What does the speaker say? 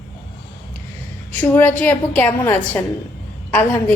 শুভরাত্রি আপু, কেমন আছেন? আলহামদুলিল্লাহ।